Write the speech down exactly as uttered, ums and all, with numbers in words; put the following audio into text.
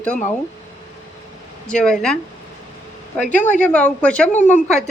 तो माऊ जेवायला. पाहिजे माझ्या भाऊ कशा मम्मम खातो.